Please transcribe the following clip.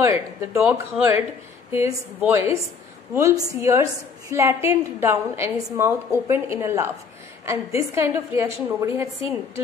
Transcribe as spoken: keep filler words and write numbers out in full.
Heard, the dog heard his voice. Wolf's ears flattened down and his mouth opened in a laugh. And this kind of reaction nobody had seen till.